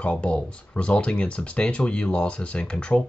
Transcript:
Called bolls, resulting in substantial yield losses and control.